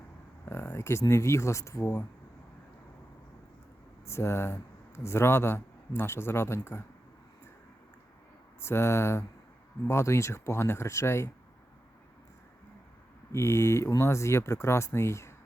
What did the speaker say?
Якесь невігластво, це зрада, наша зрадонька, це багато інших поганих речей. І у нас є прекрасний